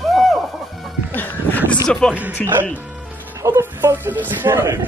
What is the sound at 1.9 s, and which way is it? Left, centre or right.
Speech, centre.